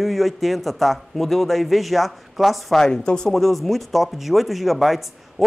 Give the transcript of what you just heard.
1080, tá? Modelo da EVGA Classfire. Então são modelos muito top de 8 GB,